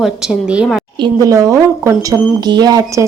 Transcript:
వచ్చింది. ఇందులో కొంచెం గీ యాడ్.